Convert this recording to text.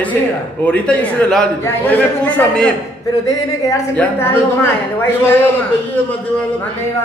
Ahorita yo soy el árbitro. Usted me puso a mí. Pero usted tiene que darse cuenta de algo más. Le voy a decir algo más.